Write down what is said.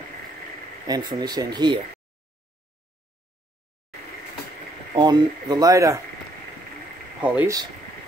and from this end here. On the later Holleys,